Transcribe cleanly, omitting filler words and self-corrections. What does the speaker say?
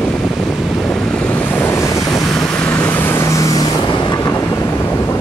(no speech)